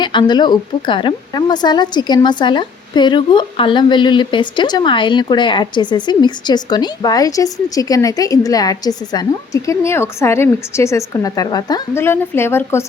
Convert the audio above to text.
అందులో ఉప్పు, కారం, గరం మసాలా, చికెన్ మసాలా, పెరుగు, అల్లం వెల్లుల్లి పేస్ట్, కొంచెం ఆయిల్ని కూడా యాడ్ చేసేసి మిక్స్ చేసుకొని బాయిల్ చేసిన చికెన్ అయితే ఇందులో యాడ్ చేసేసాను. చికెన్ని ఒకసారి మిక్స్ చేసేసుకున్న తర్వాత అందులోనే ఫ్లేవర్ కోసం.